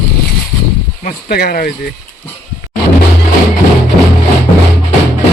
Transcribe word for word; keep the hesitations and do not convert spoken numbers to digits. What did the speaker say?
मस्त गारा होते.